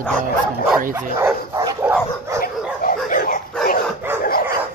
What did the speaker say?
The dog's going crazy.